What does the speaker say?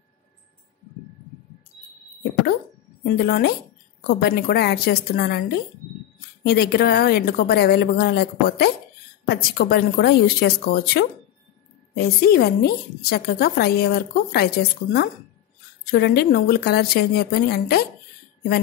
ఇప్పుడు ఇందులోనే కొబ్బరిని కూడా యాడ్ చేస్తున్నానండి. మీ దగ్గర ఎండు కొబ్బరి అవైలబుల్గా లేకపోతే పచ్చి కొబ్బరిని కూడా యూజ్ చేసుకోవచ్చు. వేసి ఇవన్నీ చక్కగా ఫ్రై అయ్యే వరకు ఫ్రై చేసుకుందాం. చూడండి, నువ్వులు కలర్ చేంజ్ అయిపోయినాయి, అంటే ఇవన్నీ.